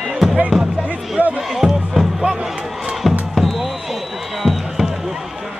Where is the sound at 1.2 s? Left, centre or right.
Right.